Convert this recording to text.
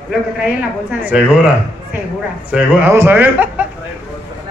Lo que trae en la bolsa de... ¿Segura? Segura. Segura. Vamos a ver.